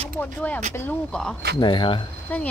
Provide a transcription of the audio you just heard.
ข้างบนด้วยอ่ะมันเป็นลูกเหรอ ไหนฮะ นั่นไง